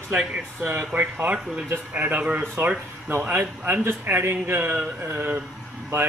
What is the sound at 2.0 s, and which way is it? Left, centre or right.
Speech, right.